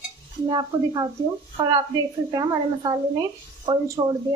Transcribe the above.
मैं आपको दिखाती हूँ। और आप देख सकते हैं हमारे मसाले ने ऑयल छोड़ दिया।